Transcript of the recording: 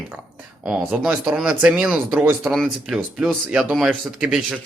О, з одної сторони це мінус, з другої сторони це плюс. Плюс, я думаю, все-таки більше.